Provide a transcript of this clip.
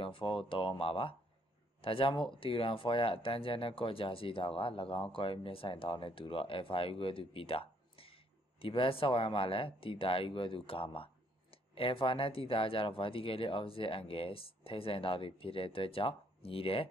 4ကိုသုံးမှာပါ။ဒါကြောင့်မို့ theorem 4ရ tangent နဲ့ cot ကြားရှိထောင့်က၎င်း cot ရဲ့မျက်ဆိုင်ထောင့်နဲ့တူတော့ alpha equal to beta။ ဒီဘက်ဆောက်ဝိုင်းမှာလည်း theta equal to gamma။ Alpha နဲ့ theta ကျတော့ vertically opposite angles ထိပ်ဆိုင်ထောင့်တွေဖြစ်တဲ့အတွက်ကြောင့်ညီတယ်။